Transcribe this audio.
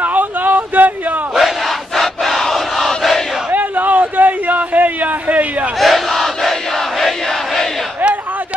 القضية والأحزاب باعوا القضية. القضية هي هي، القضية هي هي.